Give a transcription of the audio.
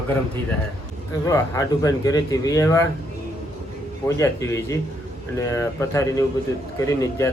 ગરમ થઈ જાય. તો જો હાડુભાઈ ઘરેથી વી આવ્યા, પહોંચ્યા થઈ છે અને પથારીને એવું બધું કરીને જ.